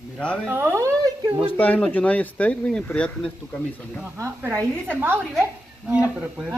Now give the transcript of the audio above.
Mira, ve. Ay, qué bonito. No estás en los United States, miren, pero ya tenés tu camisa, mira. Ajá, pero ahí dice Mauri, ¿ves? No, pero pues